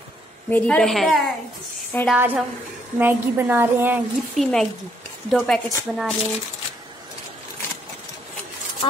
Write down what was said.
मेरी बहन। एंड आज हम मैगी बना रहे हैं, यिप्पी मैगी, 2 पैकेट्स बना रहे हैं।